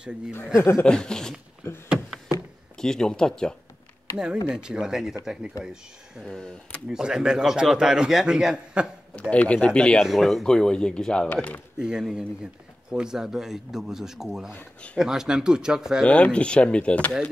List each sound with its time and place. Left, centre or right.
0.6 s speech: left
0.8 s speech: centre
1.9 s a sound: centre
2.8 s speech: centre
4.5 s a man's voice: centre
9.3 s speech: centre
10.0 s speech: centre
11.8 s a man's voice: centre
16.1 s speech: centre